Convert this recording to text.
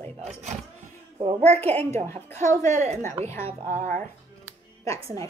Those of us who are working don't have COVID and that we have our vaccination.